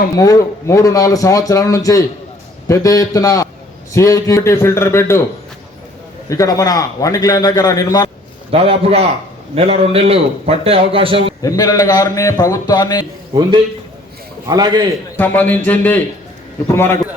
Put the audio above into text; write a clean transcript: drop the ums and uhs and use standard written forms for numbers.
3-4 సంవత్సరాల నుంచి పెద్ద ఎత్తున CIT filter bed ఇక్కడ మన వాణిజ్య దగ్గర నిర్మాణం దాదాపుగా నెల 2 నెలలు పట్టే అవకాశం ఎమ్మెల్యేల గారిని ప్రభుత్వాన్ని ఉంది. అలాగే సంబంధించింది ఇప్పుడు మనకు.